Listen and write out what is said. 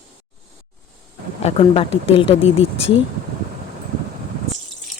এখন বাটির তেলটা দিয়ে দিচ্ছি।